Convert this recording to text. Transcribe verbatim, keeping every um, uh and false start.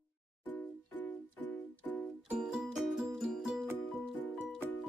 (no speech)